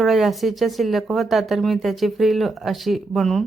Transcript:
थोडा जास्तीच्या शिल्लक होता तर मी त्याची फ्रिल अशी बनवून.